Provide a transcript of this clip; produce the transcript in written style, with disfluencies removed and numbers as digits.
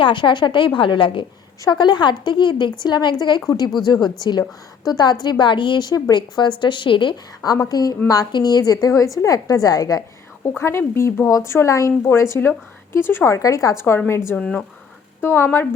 আসাটাই ভালো লাগে। সকালে হাঁটতে গিয়ে দেখছিলাম এক জায়গায় খুঁটি পুজো হচ্ছিল। তো তাড়াতাড়ি বাড়ি এসে ব্রেকফাস্টটা সেরে আমাকে মাকে নিয়ে যেতে হয়েছিল একটা জায়গায়। ওখানে বীভৎস লাইন পড়েছিল কিছু সরকারি কাজকর্মের জন্য। তো আমার।